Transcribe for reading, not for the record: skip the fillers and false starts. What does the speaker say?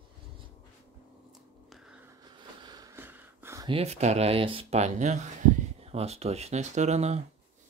И вторая спальня, восточная сторона.